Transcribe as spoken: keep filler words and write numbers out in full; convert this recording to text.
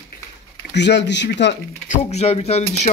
Güzel dişi bir tane, çok güzel bir tane dişi.